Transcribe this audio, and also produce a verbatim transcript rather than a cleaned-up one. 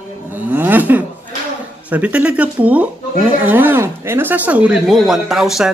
Mm. Sabi talaga po? Mm-mm. Eh, nasasahurin mo, one thousand.